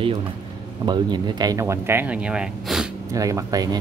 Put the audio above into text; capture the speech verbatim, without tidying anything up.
Vô nè, nó bự, nhìn cái cây nó hoành tráng hơn nha các bạn. Đây là cái mặt tiền nha.